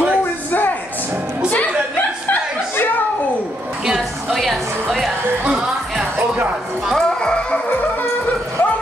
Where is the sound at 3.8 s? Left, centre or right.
Centre.